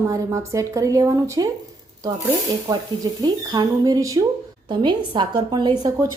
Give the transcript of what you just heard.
તમારે માપ સેટ કરી લેવાનું છે. તો આપણે એક વાટકી જેટલી ખાંડ ઉમેરીશું. તમે સાકર પણ લઈ શકો છો.